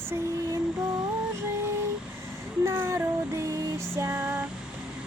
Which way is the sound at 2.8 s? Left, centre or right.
Right.